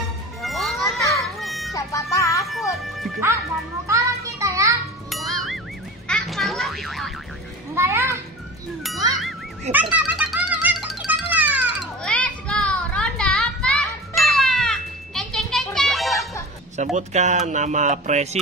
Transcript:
Ya mau tahu. Siapa takut? Ah, jangan mau kalah kita ya. Iya. Ah, kalah kita. Enggak ya? Enggak. Tanpa banyak ngomong, langsung kita mulai. Let's go, ronde pertama. Kenceng-kenceng. Sebutkan nama presiden.